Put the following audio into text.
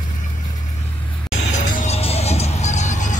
(no speech)